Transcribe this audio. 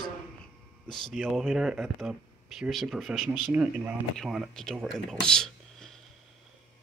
This is the elevator at the Pearson Professional Center in Rondout, Carolina, the Dover Impulse.